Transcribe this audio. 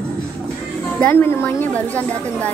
Dan minumannya barusan datang, guys.